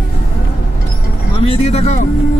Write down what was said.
মামি এদিকে তাকাও।